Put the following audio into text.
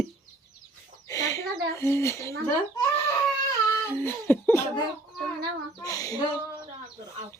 দে। তুমি নামো। দে।